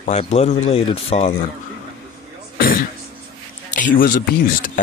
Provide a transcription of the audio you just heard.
My blood-related father, he was abused.